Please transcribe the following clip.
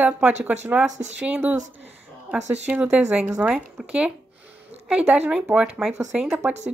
Pode continuar assistindo desenhos, não é? Porque a idade não importa, mas você ainda pode se